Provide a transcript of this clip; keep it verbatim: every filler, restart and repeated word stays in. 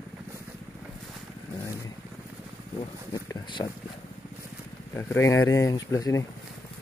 Nah ini, wah, ini dahsyat. Udah kering airnya yang sebelah sini.